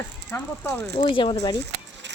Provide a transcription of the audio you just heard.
ওই যে আমাদের বাড়ি।